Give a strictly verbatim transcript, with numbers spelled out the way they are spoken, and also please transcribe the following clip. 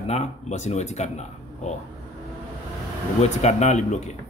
Kadna, m panse nou wè ti kadna. Oh. Nou wè ti kadna, li bloke.